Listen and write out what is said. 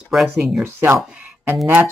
Expressing yourself. And that's